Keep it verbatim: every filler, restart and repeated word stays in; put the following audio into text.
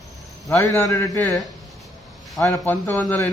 రావి నారాయణ అంటే ఆయన పంతొమ్మిది వందల.